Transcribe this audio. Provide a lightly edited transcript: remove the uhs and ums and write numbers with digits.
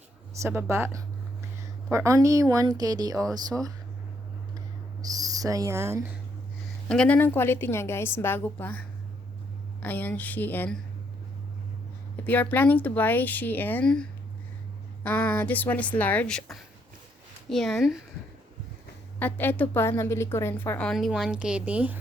Sa baba. For only 1 KD also. So, ayan. Ang ganda ng quality niya, guys. Bago pa. Ayan, Shein. If you are planning to buy Shein, this one is large. Yan. At eto pa, nabili ko rin for only 1 KD.